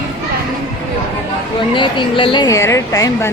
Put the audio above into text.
ಒಂದೇ ತಿಂಗಳಲ್ಲೇ ಎರಡು ಟೈಮ್.